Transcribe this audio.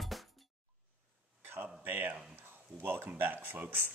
Kabam! Welcome back, folks.